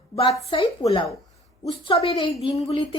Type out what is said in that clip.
বাদশাহী পোলাও। উৎসবের এই দিনগুলিতে।